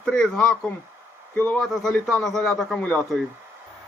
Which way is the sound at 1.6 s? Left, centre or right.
Centre.